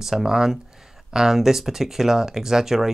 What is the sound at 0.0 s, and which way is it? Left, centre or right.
Speech, centre.